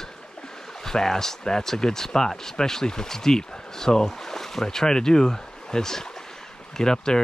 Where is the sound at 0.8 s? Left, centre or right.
Centre.